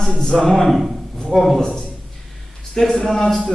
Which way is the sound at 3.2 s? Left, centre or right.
Left.